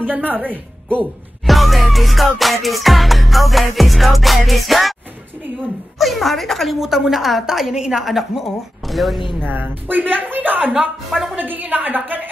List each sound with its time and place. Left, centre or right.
0.3 s a woman's voice: right
1.4 s music: centre
5.9 s music: centre
6.8 s a woman's voice: centre
8.0 s music: centre
9.4 s speech: right
10.7 s a woman's voice: centre
11.3 s speech: right